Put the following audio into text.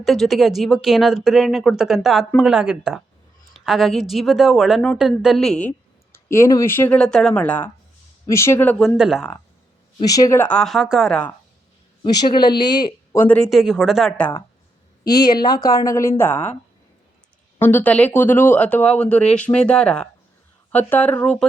ಜೊತೆಗೆ ಆ ಜೀವಕ್ಕೆ ಏನಾದರೂ ಪ್ರೇರಣೆ ಕೊಡ್ತಕ್ಕಂಥ ಆತ್ಮಗಳಾಗಿರ್ತಾವೆ. ಹಾಗಾಗಿ ಜೀವದ ಒಳನೋಟದಲ್ಲಿ ಏನು ವಿಷಯಗಳ ತಳಮಳ, ವಿಷಯಗಳ ಗೊಂದಲ, ವಿಷಯಗಳ ಹಾಹಾಕಾರ, ವಿಷಯಗಳಲ್ಲಿ ಒಂದು ರೀತಿಯಾಗಿ ಹೊಡೆದಾಟ, ಈ ಎಲ್ಲ ಕಾರಣಗಳಿಂದ ಒಂದು ತಲೆ ಕೂದಲು ಅಥವಾ ಒಂದು ರೇಷ್ಮೆ ದಾರ ಹತ್ತಾರು ರೂಪ.